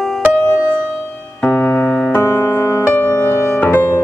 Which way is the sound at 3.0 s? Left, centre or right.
Left.